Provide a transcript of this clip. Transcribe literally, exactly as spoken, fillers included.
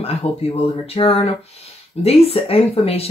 I hope you will return. These information.